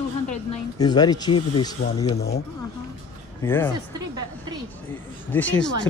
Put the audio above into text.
290. It's very cheap, this one, you know. Yeah. This is three. This is one.